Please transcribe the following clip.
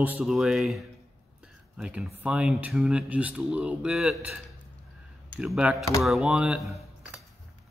Most of the way. I can fine tune it just a little bit, get it back to where I want it.